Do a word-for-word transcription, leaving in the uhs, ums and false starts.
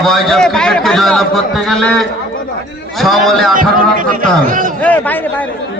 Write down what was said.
Boys of ক্রিকেটকে জয়লাভ করতে গেলে ছ বলে আঠারো রান করতে হবে। বাইরে বাইরে।